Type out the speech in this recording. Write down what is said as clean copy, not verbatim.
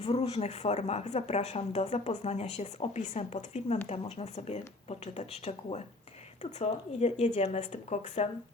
W różnych formach. Zapraszam do zapoznania się z opisem pod filmem, tam można sobie poczytać szczegóły. To co, jedziemy z tym koksem.